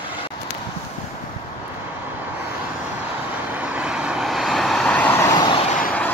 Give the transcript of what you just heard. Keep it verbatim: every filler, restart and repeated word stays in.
(no speech)